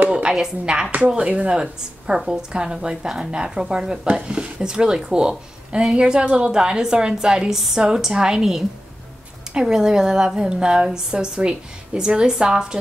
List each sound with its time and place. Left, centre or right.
0.1 s a woman's voice: centre
0.9 s a woman's voice: right